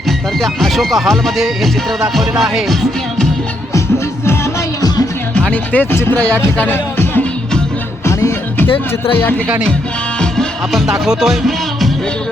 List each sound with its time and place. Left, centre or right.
0.3 s speech: centre
5.3 s speech: left
5.8 s speech: left
6.1 s speech: centre
6.7 s music: left
10.7 s music: centre